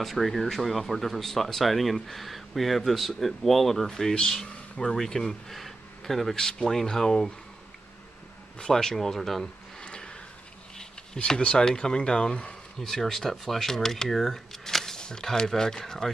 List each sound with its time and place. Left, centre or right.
0.0 s speech: centre
8.7 s speech: centre
9.8 s a sound: left
11.1 s speech: left